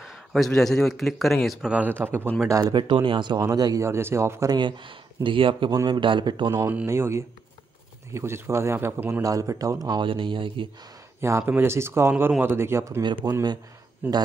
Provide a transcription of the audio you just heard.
और इस पर जैसे जो क्लिक करेंगे इस प्रकार से तो आपके फ़ोन में dial pad tone यहाँ से ऑन हो जाएगी। और जैसे ऑफ करेंगे देखिए आपके फ़ोन में भी dial pad tone on नहीं होगी। देखिए कुछ इस प्रकार से यहाँ पे आपके फ़ोन में dial pad tone आवाज़ नहीं आएगी। यहाँ पे मैं जैसे इसको ऑन करूँगा तो देखिए आप मेरे फ़ोन में डायल।